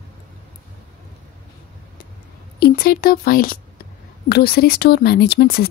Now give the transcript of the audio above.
Inside the file grocery store management system.